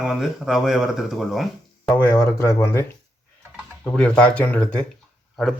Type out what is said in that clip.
வந்து ரவையை வறுத்து எடுத்துக்கொள்வோம். ரவையை வறுக்கிறதுக்கு வந்து இப்படி ஒரு தாய்ச்சி ஒன்று எடுத்து அடுப்பு.